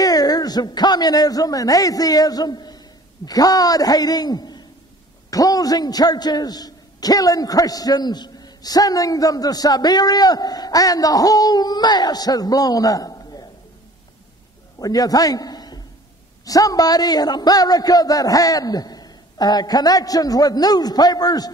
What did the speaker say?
Years of communism and atheism, God hating, closing churches, killing Christians, sending them to Siberia, and the whole mess has blown up. When you think somebody in America that had connections with newspapers.